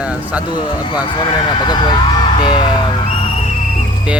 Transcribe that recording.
સાધુ અથવા સ્વામિનારાયણના ભગત હોય તે.